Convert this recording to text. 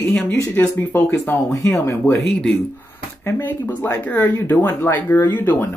Him, you should just be focused on him and what he do. And Maggie was like, girl, you doing the